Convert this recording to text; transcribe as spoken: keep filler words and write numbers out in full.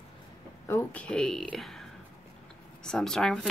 Okay. So I'm starting with the